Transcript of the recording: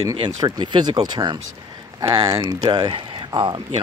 in strictly physical terms. And,